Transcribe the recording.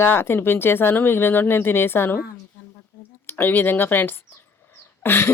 తినిపించేసాను, మిగిలిన నేను తినేసాను. ఈ విధంగా ఫ్రెండ్స్.